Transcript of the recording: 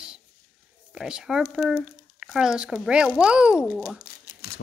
Bryce Harper, Carlos Correa. Whoa!